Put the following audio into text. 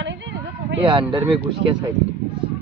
ये अंदर में घुस गया साइड।